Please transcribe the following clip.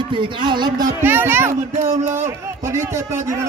ปีกอ้าวลำดับปีกเหมือนเดิมแล้ว ตอนนี้เจแปนอยู่ใน